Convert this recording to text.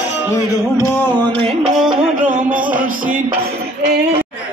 ৰ'বনে মৰমৰ চিন।